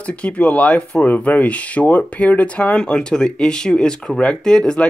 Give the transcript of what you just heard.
To keep you alive for a very short period of time until the issue is corrected. It's like